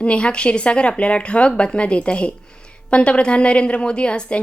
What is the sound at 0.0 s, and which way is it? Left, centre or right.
A woman's voice, left.